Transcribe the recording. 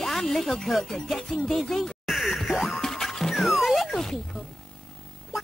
And Little Cook are getting busy. For little people.